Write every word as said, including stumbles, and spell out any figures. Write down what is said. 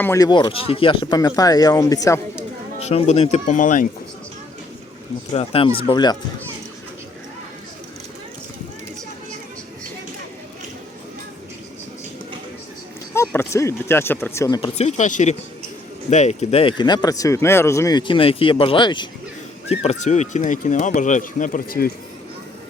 Ліворуч, тільки я ще пам'ятаю, я вам обіцяв, що ми будемо йти помаленьку. Тому треба темп збавляти. А працюють, дитячі атракціони працюють ввечері. Деякі, деякі не працюють. Ну, я розумію, ті, на які є бажаючі, ті працюють, ті, на які нема бажаючих, не працюють.